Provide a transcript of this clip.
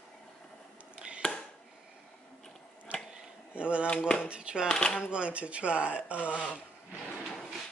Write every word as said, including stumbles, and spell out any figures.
And what I'm going to try, I'm going to try uh,